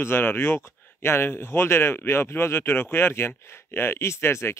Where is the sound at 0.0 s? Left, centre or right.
Left.